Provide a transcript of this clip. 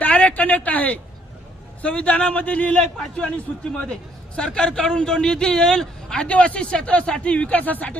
Direct connect आहे. संविधानामध्ये लिहिलंय पाचवी आणि सूचीमध्ये, सरकारकडून जो निधी येईल आदिवासी क्षेत्रासाठी, विकासासाठी.